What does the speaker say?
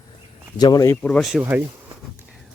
যেমন এই প্রবাসী ভাই।